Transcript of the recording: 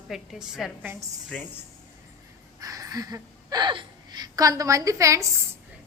పెట్టేశారు friends. Friends. కొంతమంది friends.